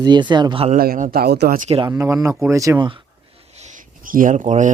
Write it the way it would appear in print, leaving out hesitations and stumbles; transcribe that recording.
দিয়েছে আর ভাল লাগে না, তাও তো আজকে রান্না বান্না করেছে মা, কি আর করা যাবে।